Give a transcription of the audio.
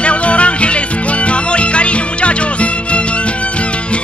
Teodoro Ángeles, con amor y cariño, muchachos.